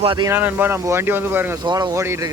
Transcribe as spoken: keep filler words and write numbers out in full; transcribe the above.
பார்த்தீங்கன்னா நண்பா, நம்ம வண்டி வந்து பாருங்க, சோளம் ஓடிட்டு இருக்கு.